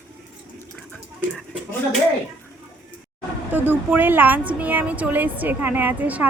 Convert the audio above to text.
তো দুপুরে লাঞ্চ নিয়ে আমি চলে এসেছি। এখানে আছে।